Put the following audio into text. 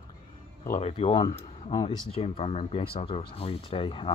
Hello everyone, it's Jim from MPS Autos. How are you today?